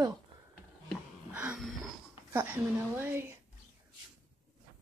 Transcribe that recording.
Got him in LA.